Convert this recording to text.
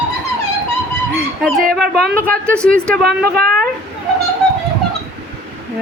আচ্ছা, এবার বন্ধ কর তো, সুইচটা বন্ধ কর।